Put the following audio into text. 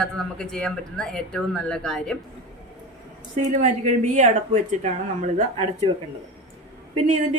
നമുക്ക് ചെയ്യാൻ പറ്റുന്ന ഏറ്റവും നല്ല കാര്യം. സീല് മാറ്റി കഴിയുമ്പോൾ ഈ അടപ്പ് വെച്ചിട്ടാണ് നമ്മളിത് അടച്ചു വെക്കേണ്ടത്. പിന്നെ ഇതിന്റെ